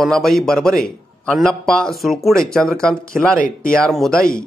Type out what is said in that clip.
Sonabai Barbare, Annappa Sulkude, Chandrakant Khilare, TR. Mudai.